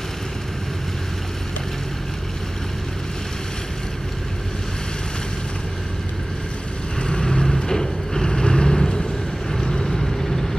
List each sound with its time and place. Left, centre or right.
7.0 s vehicle: left; by 10.6 s centre